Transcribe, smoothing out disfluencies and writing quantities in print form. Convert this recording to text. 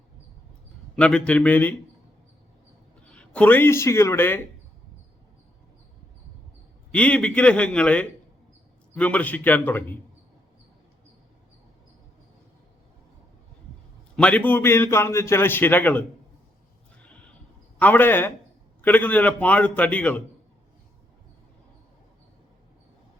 നബി തിരുമേനി ഖുറൈശികളുടെ ഈ വിഗ്രഹങ്ങളെ വിമർശിക്കാൻ തുടങ്ങി. മരുഭൂമിയിൽ കാണുന്ന ചില ശിലകൾ, അവിടെ കിടക്കുന്ന ചില പാഴ്ത്തടികൾ,